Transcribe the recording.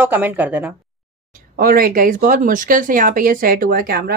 Comment कर देना। Alright guys, बहुत मुश्किल से यहाँ पे ये सेट हुआ है कैमरा।